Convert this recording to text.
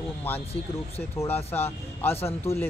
वो मानसिक रूप से थोड़ा सा असंतुलित।